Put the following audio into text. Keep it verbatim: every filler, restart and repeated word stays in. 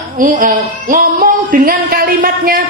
Ngomong dengan kalimatnya.